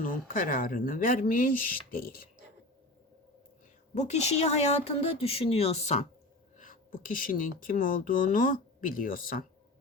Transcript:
Kararını vermiş değil. Bu kişiyi hayatında düşünüyorsan, bu kişinin kim olduğunu biliyorsan.